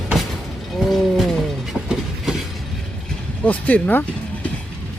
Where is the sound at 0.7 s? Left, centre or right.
Centre.